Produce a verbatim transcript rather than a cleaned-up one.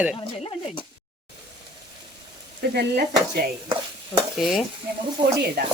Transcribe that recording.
എല്ലാം വെന്ത് കഴിഞ്ഞു. ഇപ്പൊ ഇതെല്ലാം സെറ്റായി. ഓക്കെ. നമുക്ക് പൊടിയിടാം.